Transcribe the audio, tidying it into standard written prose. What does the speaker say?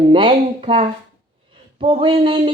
Ненька, повинен.